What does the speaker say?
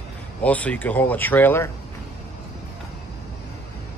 Also, you can haul a trailer.